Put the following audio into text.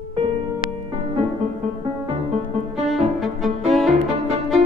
(no speech)